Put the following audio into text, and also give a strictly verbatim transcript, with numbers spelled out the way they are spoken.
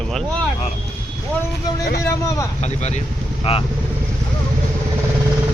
માલ. ખાલી બારી. હા.